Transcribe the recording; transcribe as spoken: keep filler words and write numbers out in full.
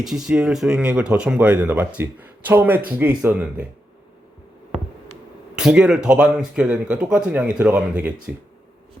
HCl 수용액을 더 첨가해야 된다. 맞지? 처음에 두 개 있었는데 두 개를 더 반응시켜야 되니까 똑같은 양이 들어가면 되겠지.